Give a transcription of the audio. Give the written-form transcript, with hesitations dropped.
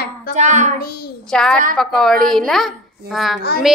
चाट पकौड़ी ना। हाँ।